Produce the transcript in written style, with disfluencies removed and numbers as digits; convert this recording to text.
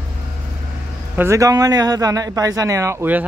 我是刚刚列车长的113年了，5月。